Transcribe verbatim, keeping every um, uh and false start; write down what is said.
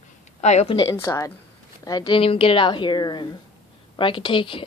I opened it inside. I didn't even get it out here and where I could take